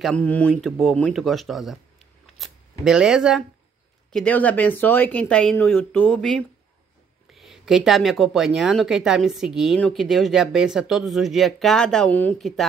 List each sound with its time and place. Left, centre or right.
0.0 s speech: centre